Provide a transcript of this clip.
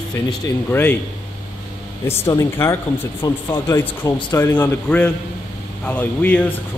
Finished in grey. This stunning car comes with front fog lights, chrome styling on the grille, alloy wheels, a chrome